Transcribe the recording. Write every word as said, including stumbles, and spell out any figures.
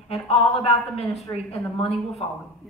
and all about the ministry, and the money will follow.